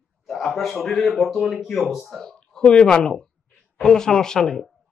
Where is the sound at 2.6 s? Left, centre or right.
Centre.